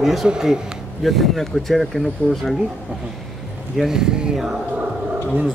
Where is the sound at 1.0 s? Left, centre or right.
Centre.